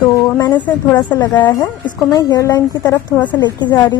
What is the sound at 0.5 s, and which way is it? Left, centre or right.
Speech, centre.